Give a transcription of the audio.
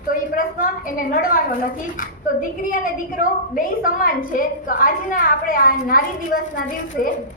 તો એ પ્રશ્ન એને નડવાનો નથી. તો દીકરી અને દીકરો બેય સમાન છે. તો આજના આપણે આ નારી દિવસના દિવસે.